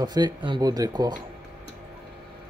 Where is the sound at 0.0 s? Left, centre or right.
Centre.